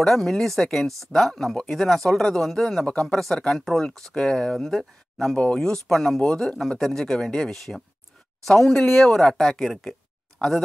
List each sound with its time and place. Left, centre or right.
0.0 s speech: centre
5.3 s speech: centre
5.6 s speech: centre
6.7 s speech: centre